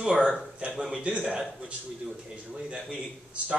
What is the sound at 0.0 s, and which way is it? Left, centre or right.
A man's voice, right.